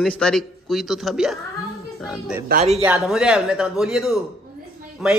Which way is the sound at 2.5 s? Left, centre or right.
Right.